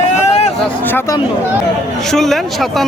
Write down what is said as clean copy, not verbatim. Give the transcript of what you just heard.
57। শুনলেন, 57।